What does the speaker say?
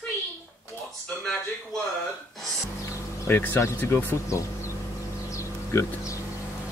Cream. What's the magic word? Are you excited to go football? Good.